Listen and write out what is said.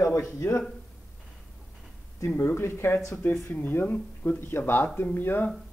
Aber hier die Möglichkeit zu definieren, gut, ich erwarte mir